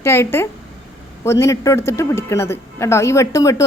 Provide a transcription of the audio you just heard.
ആയിട്ട് ഒന്നിനിട്ട് കൊടുത്തിട്ട് പിടിക്കണത് കേട്ടോ. ഈ വെട്ടും വെട്ടും.